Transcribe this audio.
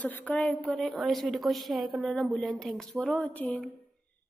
Subscribe करें और इस वीडियो को शेयर करना ना भूलें। Thanks for watching.